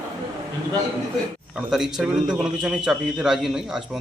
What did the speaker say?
কারণ তার ইচ্ছার বিরুদ্ধে কোনো কিছু আমি চাপিয়ে দিতে রাজি নই আজ পর্যন্ত।